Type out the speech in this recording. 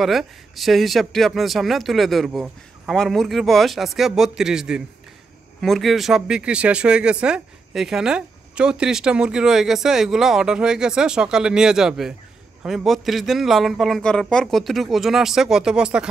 পারে সেই হিসাবটি আপনাদের সামনে তুলে ধরবো। আমার মুরগির বয়স আজকে 32 দিন। মুরগির সব বিক্রি শেষ হয়ে গেছে। এখানে 34টা মুরগি রয়ে গেছে, এগুলো অর্ডার হয়ে গেছে, সকালে নিয়ে যাবে। আমি 32 দিন লালন পালন করার পর কতটুকু ওজন আসছে, কত বস্তা।